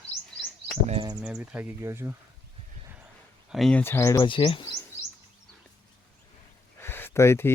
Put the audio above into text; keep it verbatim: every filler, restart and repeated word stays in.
અને મેં બી થાકી ગયો છું. અહીંયા છાંયડો છે. તો અહીંથી.